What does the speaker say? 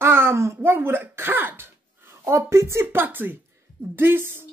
what would I card or pity party this.